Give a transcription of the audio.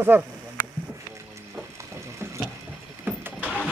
Sir.